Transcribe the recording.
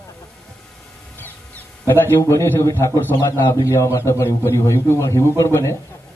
કદાચ એવું બન્યું છે કે ભાઈ ઠાકોર સમાજના આબરી લેવા માટે પણ એવું કર્યું હોય, એવું પણ બને.